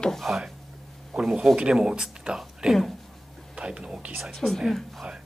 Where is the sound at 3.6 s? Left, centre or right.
Centre.